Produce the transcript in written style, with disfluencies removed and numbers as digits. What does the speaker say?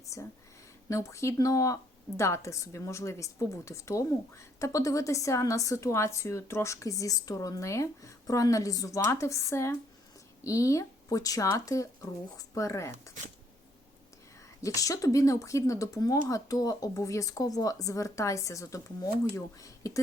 Необхідно дати собі можливість побути в тому та подивитися на ситуацію трошки зі сторони, проаналізувати все і почати рух вперед. Якщо тобі необхідна допомога, то обов'язково звертайся за допомогою, і ти